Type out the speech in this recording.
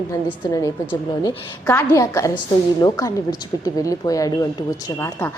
అందిస్తున్న నేపథ్యంలోనే కార్డియాక్ అరెస్ట్తో ఈ లోకాన్ని విడిచిపెట్టి వెళ్లిపోయాడు అంటూ వచ్చిన వార్త.